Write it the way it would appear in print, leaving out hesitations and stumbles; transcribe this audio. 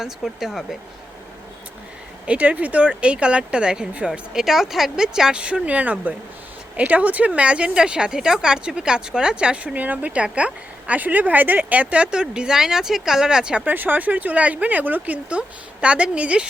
করতে হবে। এটার ভিতর এই কালারটা দেখেন শর্টস, এটাও থাকবে 499। এটা হচ্ছে ম্যাজেন্ডার সাথে, এটাও কারচুপি কাজ করা, 499 টাকা। আসলে ভাইদের এত এত ডিজাইন আছে, কালার আছে, আপনারা সরাসরি চলে আসবেন। এগুলো কিন্তু তাদের নিজস্ব।